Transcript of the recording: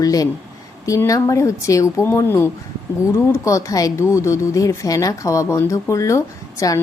করলেন। 3 নম্বরে হচ্ছে উপমন্যু গুরুর কথায় দুধ ও দুধের ফেনা খাওয়া বন্ধ করলো। 4।